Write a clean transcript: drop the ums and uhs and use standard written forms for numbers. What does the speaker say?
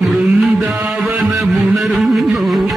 വൃന്ദാവനമുണരുന്നു.